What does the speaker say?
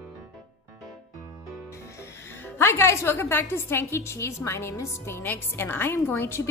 Hi guys, welcome back to Stanky Cheese. My name is Phoenix and I am going to be